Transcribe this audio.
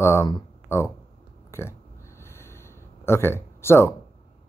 Oh, okay. Okay, so.